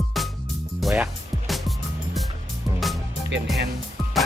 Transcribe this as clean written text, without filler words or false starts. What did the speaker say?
สวยอะ เปลี่ยนแฮนด์